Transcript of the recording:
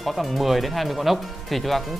Có tầm 10 đến 20 con ốc thì chúng ta cũng.